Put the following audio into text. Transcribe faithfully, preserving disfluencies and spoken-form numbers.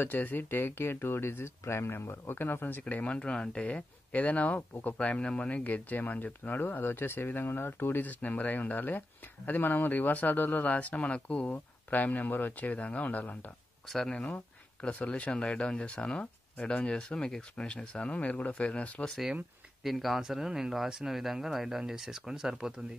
వచ్చేసి take a two digit prime number. ఓకేనా friends, ఇక్కడ ఏమంటున్నా అంటే ఏదైనా ఒక ప్రైమ్ నెంబర్ని గెట్ చేయమని చెప్తున్నాడు. అది వచ్చేసి ఏ విధంగా ఉండాలి, two digit number అయి ఉండాలి. అది మనం రివర్స్ ఆర్డర్లో రాసిన మనకు ప్రైమ్ నెంబర్ వచ్చే విధంగా ఉండాలంట. ఒకసారి నేను ఇక్కడ solution write down చేస్తాను. రైట్ డౌన్ చేస్తూ మీకు ఎక్స్ప్లెనేషన్ ఇస్తాను. మీరు కూడా ఫెయిర్నెస్లో సేమ్ దీనికి ఆన్సర్ నేను రాసిన విధంగా రైట్ డౌన్ చేసేసుకుంటే సరిపోతుంది.